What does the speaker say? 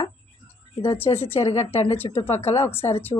ఇది వచ్చేసి చెరుగట్టు అండి. చుట్టుపక్కల ఒకసారి.